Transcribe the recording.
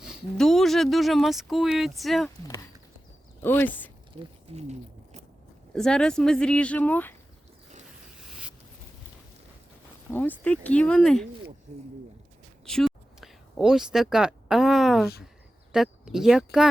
Дуже-дуже маскуються. Ось. Зараз ми зріжемо. Ось такі вони. Ось така. А, так яка.